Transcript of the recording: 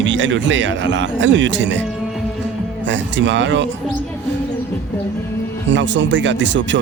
ပြီးအဲ့လိုလှည့်ရတာလားအဲ့လိုမျိုးထင်တယ်အဲဒီမှာကတော့နောက်ဆုံးပိတ်ကတီဆိုဖြော။